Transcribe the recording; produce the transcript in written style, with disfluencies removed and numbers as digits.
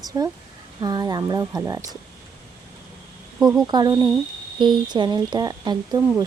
আছো আর আমরাও ভালো আছি। বহু কারণে এই চ্যানেলটা একদম।